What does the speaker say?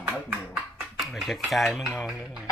Ớt nhiều. Rồi cho cay mới ngon nữa.